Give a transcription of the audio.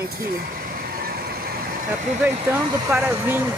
Aqui, aproveitando para vir.